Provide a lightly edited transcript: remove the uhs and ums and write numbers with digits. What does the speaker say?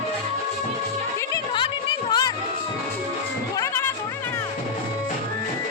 Tintin ধর, Tintin ধর, ধরে দাঁড়া, ধরে দাঁড়া।